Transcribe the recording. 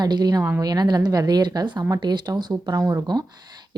அடிக்கடி நான் வாங்குவேன். ஏன்னா இதில் வந்து விதையே இருக்காது, செம்ம டேஸ்ட்டாகவும் சூப்பராகவும் இருக்கும்.